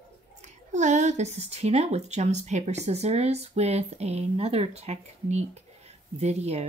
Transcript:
Hello, this is Tina with Gems Paper Scissors with another technique video.